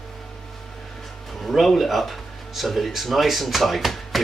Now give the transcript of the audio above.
Roll it up so that it's nice and tight.